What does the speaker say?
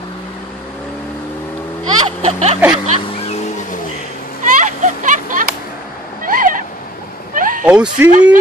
OC.